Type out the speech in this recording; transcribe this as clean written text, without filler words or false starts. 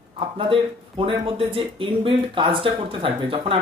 আপনাদের ফোনের মধ্যে যে ইনবিল্ট কাজটা করতে থাকবে, যখন